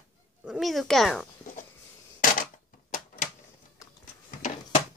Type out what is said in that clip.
Let me look out.